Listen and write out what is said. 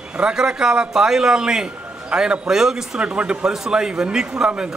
రకరకాల తాయిలాల్ని ఆయన ప్రయోగిస్తున్నటువంటి పరిస్థితులు ఇవన్నీ కూడా మేము.